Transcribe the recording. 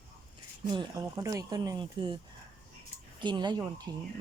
นี่อะโวคาโดอีกต้นหนึ่งคือ กินแล้วโยนทิ้ง